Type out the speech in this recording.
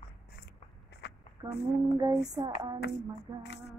Kamunggay saan maga.